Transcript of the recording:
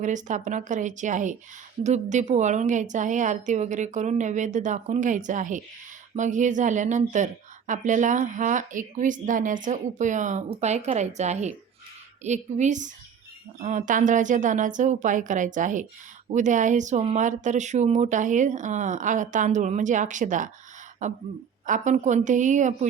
वगैरे स्थापना करायची आहे. धूपदीप ओवाळून घ्यायचं आहे. आरती वगैरे करून नैवेद्य दाखवून घ्यायचं आहे. मग हे झाल्यानंतर आपल्याला हा 21 धान्याचा उपाय करायचा आहे. 21 तांदळाच्या दानाचा उपाय करायचा आहे. उद्या आहे सोमवार, तर शिवमूठ आहे तांदूळ म्हणजे अक्षदा. आपण कोणत्याही.